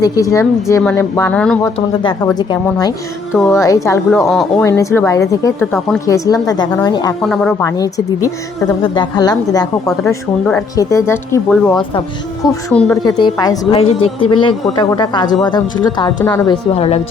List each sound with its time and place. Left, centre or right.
0.0 s speech: centre
2.2 s speech: centre
3.3 s speech: centre
3.6 s speech: centre
7.2 s speech: centre
7.6 s speech: centre
12.7 s speech: centre
13.1 s a woman's voice: centre